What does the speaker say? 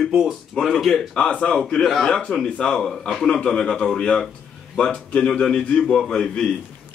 Post. Unaniget? Ah, sawa, reaction ni sawa. Hakuna mtu amekata ureact. But kenye hujanijibu hapa hivi.